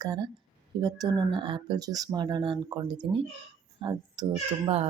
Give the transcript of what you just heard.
ನಮಸ್ಕಾರ. ಇವತ್ತು ನಾನು ಆ್ಯಪಲ್ ಜ್ಯೂಸ್ ಮಾಡೋಣ ಅಂದ್ಕೊಂಡಿದ್ದೀನಿ. ಅದು ತುಂಬ.